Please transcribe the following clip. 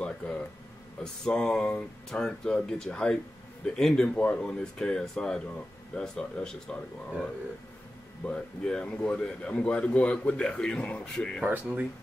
Like a song turned up, get your hype. The ending part on this KSI jump, that shit started going hard. Yeah. But yeah, I'm gonna go have to go with Quadeca, you know what I'm saying? Personally,